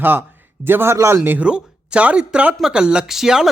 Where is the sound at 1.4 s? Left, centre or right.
Right.